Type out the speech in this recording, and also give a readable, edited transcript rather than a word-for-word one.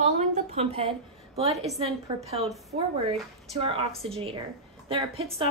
Following the pump head, blood is then propelled forward to our oxygenator. There are pit stops.